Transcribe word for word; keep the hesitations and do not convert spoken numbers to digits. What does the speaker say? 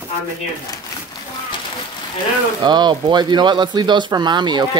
On the handheld. And I don't know if Oh boy, you know what? Let's leave those for mommy, okay?